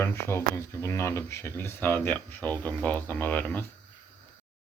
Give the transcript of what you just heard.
Görmüş olduğunuz gibi bunlar da bu şekilde sade yapmış olduğum bazlamalarımız.